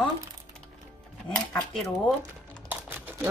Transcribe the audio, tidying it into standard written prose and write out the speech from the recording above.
네, 앞뒤로.